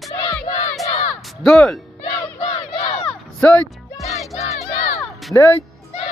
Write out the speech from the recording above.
둘, 셋, 넷.